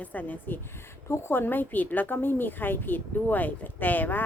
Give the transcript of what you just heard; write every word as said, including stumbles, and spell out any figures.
สั่นอย่างสี่ทุกคนไม่ผิดแล้วก็ไม่มีใครผิดด้วย แต่ว่า